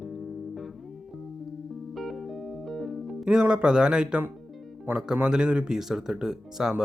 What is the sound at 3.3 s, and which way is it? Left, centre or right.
Speech, centre.